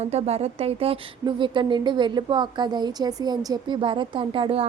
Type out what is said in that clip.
దాంతో భరత్ అయితే నువ్వు ఇక్కడ నుండి వెళ్ళిపో అక్క దయచేసి అని చెప్పి భరత్ అంటాడు.